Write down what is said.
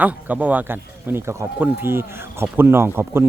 เอ้าก็บ่ว่ากันมื้อนี้ก็ขอบคุณพี่ขอบคุณน้องขอบคุณ